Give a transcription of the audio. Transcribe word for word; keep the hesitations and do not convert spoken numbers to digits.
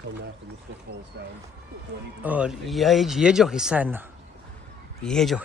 और ये ये जो हिस्सा है ना, ये जो।